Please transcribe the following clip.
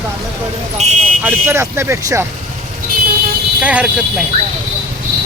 अडचण असण्यापेक्षा काही हरकत नाही.